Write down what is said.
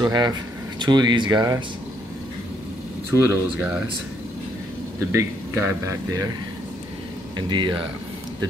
Still have two of these guys, two of those guys, the big guy back there, and the